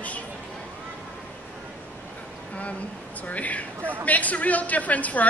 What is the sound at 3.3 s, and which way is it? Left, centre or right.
Speech, left.